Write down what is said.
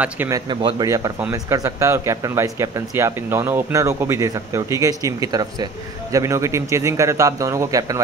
आज के मैच में बहुत बढ़िया परफॉर्मेंस कर सकता है और captain vice captaincy आप इन दोनों ओपनरों को भी दे सकते हो, ठीक है, इस टीम की तरफ से। जब इनों की टीम चेजिंग करे तो आप दोनों को कैप्टन।